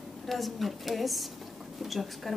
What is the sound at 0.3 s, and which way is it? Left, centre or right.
A woman's voice, centre.